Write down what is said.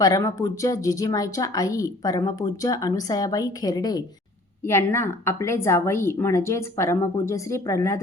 परमपूज्य जिजीमाईच्या आई परमपूज्य अनुसयाबाई खेरडे यांना आपले जावई म्हणजेच परमपूज्य श्री प्रल्हाद.